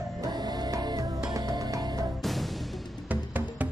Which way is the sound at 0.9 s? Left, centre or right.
Right.